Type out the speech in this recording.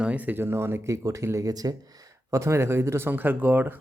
নয়, সেই জন্য অনেককেই কঠিন লেগেছে। প্রথমে দেখো, এই দুটো সংখ্যার গড়।